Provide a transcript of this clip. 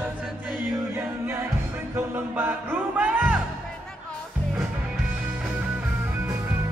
ฉันจะอยู่ยังไงมันคงลำบากรู้ไหม